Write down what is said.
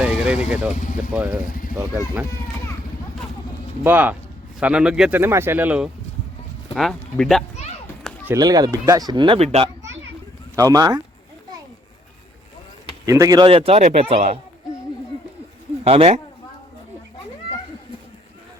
ఎగరేనికైతే తోలుకెళ్తున్నా. బా సన్న నొగ్గెచ్చండి మా చెల్లెలు. బిడ్డ, చెల్లెలు కాదు బిడ్డ, చిన్న బిడ్డ. అవుమా, ఇంతకు ఈరోజు వచ్చావా రేపు వచ్చావా? ఆమె?